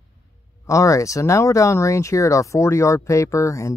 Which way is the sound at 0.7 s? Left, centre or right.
Left.